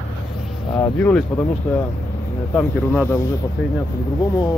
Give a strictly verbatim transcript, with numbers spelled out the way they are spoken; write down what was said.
А двинулись, потому что танкеру надо уже подсоединяться к другому.